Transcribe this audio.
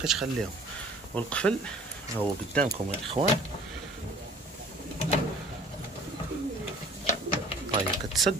كتخليهم. والقفل هو قدامكم يا اخوان، هاي كتسد.